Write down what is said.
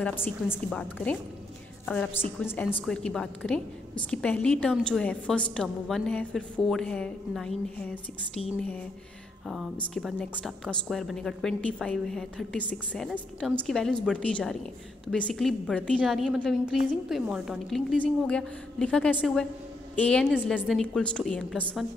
अगर आप सीक्वेंस की बात करें, अगर आप sequence N square की बात करें, उसकी पहली टर्म जो है, फर्स्ट टर्म वो 1 है, फिर 4 है, 9 है, 16 है, इसके बाद नेक्स्ट आपका स्क्वायर बनेगा 25 है, 36 है ना। इसकी टर्म्स की वैल्यूज़ बढ़ती जा रही हैं, तो बेसिकली बढ़ती जा रही है मतलब इंक्रीजिंग, तो ये मोनोटोनिकली इंक्रीजिंग हो गया। लिखा कैसे हुआ है, a n is less than equals to a n plus 1।